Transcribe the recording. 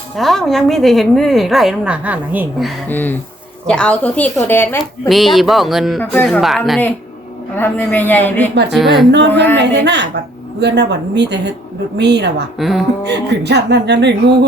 อ้าวยังมีแต่เห็นนี่ไล่น้ำหน้าห้านน่ะเห็น จะเอาทั่วที่ทั่วแดนไหม มีอยู่บ่เงินบาทนั่น เขาทำในแม่ใหญ่ดิ บัดสิว่านอนเพื่อนแม่ได้หน้าบัดเพื่อนน่ะบัดมีแต่เฮ็ดดุดมีล่ะว่ะ ขึ้นชั้นนั้นยังได้งู